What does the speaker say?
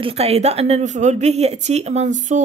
القاعدة أن المفعول به يأتي منصوب.